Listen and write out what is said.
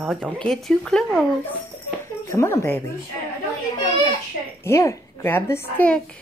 Oh, don't get too close. Come on, baby. Here, grab the stick.